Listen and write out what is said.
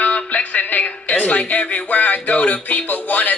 Flexing nigga. It's like everywhere I go, the people wanna.